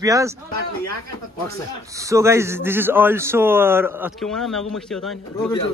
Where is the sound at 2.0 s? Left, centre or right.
Centre.